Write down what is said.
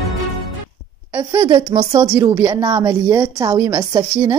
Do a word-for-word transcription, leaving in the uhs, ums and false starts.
أفادت مصادر بأن عمليات تعويم السفينة.